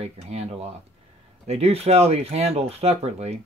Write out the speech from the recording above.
Break your handle off. They do sell these handles separately.